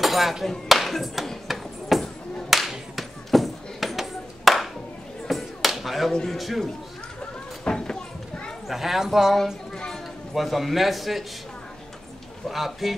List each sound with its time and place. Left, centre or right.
0.0 s a sound: centre
6.3 s a man's voice: centre
7.6 s a sound: centre
8.6 s a man's voice: centre
10.3 s a man's voice: centre
12.4 s a man's voice: centre